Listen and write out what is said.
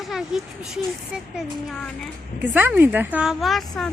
Hiçbir şey hissetmedim yani. Güzel miydi? Daha varsa.